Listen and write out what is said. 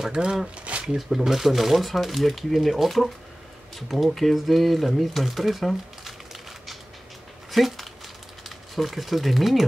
Acá, y después lo meto en la bolsa. Y aquí viene otro. Supongo que es de la misma empresa. Sí, solo que este es de Minions.